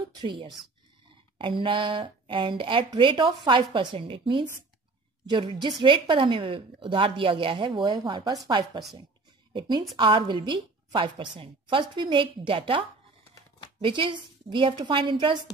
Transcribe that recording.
3 years and at rate of 5%. It means जो जिस rate पर हमें उधार दिया गया है वो है हमारे पास 5%. It means R will be 5%. First we make data, which is we have to find interest.